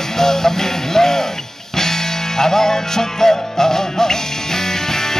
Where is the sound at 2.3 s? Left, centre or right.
Centre.